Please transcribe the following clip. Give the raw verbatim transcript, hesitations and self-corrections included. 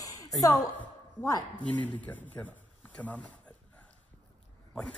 So, what? You need to get, get, get on it. Like.